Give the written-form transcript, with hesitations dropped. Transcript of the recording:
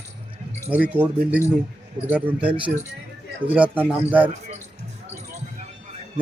નવી કોર્ટ બિલ્ડિંગનું ઉદ્ઘાટન થયેલ છે. ગુજરાતના નામદાર.